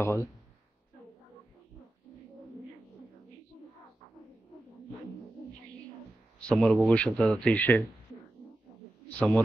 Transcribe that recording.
Hall. समोर बघू शकता, अतिशय समोर.